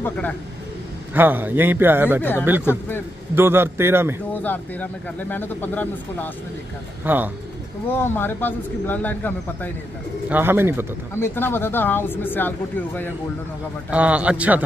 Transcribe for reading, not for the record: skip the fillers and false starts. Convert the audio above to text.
पकड़ा है। हाँ, यहीं पे आया बैठा था बिल्कुल 2013 में। 2013 में कर ले, मैंने तो 15 में उसको लास्ट में देखा था। हाँ, तो वो हमारे पास उसकी ब्लड लाइन का हमें पता ही नहीं था। हाँ, हमें नहीं पता था, हमें इतना पता था हाँ उसमें सियालकोटी होगा या गोल्डन होगा, बट हाँ अच्छा था।